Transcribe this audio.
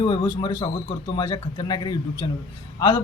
वैभव सुमारे स्वागत करतो माझ्या खतरनाक यूट्यूब चॅनलवर. आज.